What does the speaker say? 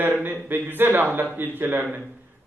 Ve güzel ahlak ilkelerini.